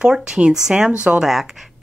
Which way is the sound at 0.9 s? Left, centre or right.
Right.